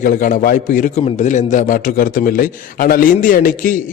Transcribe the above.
வாய்ப்பு இருக்கும் என்பதில் எந்த மாற்று கருத்தும் இல்லை. ஆனால் இந்திய அணிக்கு